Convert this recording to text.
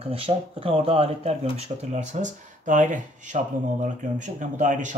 Arkadaşlar. Bakın orada aletler görmüştük hatırlarsanız. Daire şablonu olarak görmüştük. Bakın bu daire